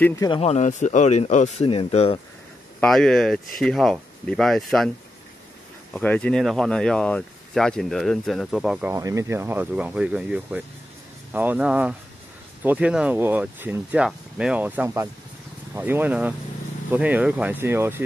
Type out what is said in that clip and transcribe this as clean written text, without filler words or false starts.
今天的话呢是2024年的8月7号，礼拜三。OK，今天的话呢要加紧的认真的做报告，因为明天的话有主管会议跟月会。好，那昨天呢我请假没有上班，好，因为呢昨天有一款新游戏。